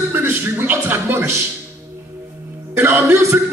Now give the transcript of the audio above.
Ministry, we ought to admonish. In our music